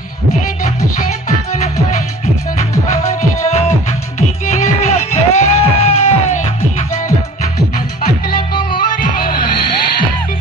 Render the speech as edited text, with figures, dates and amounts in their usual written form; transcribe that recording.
যে দেখো সে পাগল হয়ে পিছন ধরিল। ডিজে গানে নেচে।